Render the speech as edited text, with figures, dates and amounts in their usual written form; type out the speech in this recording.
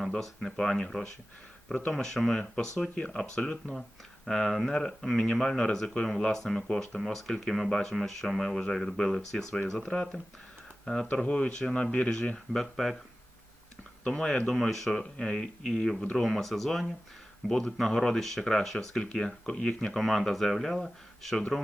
Досить непогані гроші. При тому, що ми, по суті, абсолютно не мінімально ризикуємо власними коштами, оскільки ми бачимо, що ми вже відбили всі свої затрати, торгуючи на біржі Backpack. Тому я думаю, що і в другому сезоні будуть нагороди ще краще, оскільки їхня команда заявляла, що в другому